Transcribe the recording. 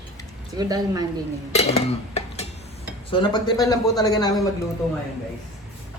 Siguro dahil Monday ngayon. So napagtripan lang po talaga namin magluto ngayon, guys.